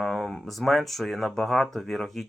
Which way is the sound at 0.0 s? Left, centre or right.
Centre.